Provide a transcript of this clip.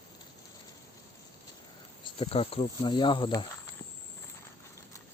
Ось така крупна ягода.